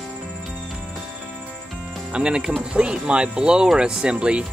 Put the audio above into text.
I'm going to complete my blower assembly